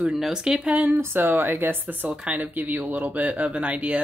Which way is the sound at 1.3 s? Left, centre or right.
Right.